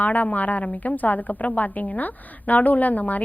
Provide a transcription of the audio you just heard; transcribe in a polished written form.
ஹார்டாக மாற ஆரம்பிக்கும். ஸோ அதுக்கப்புறம் பார்த்தீங்கன்னா நடுவில் அந்த மாதிரி.